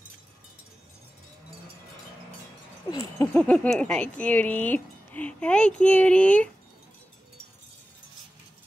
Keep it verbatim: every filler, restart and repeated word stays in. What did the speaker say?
Hi, cutie. Hey, cutie.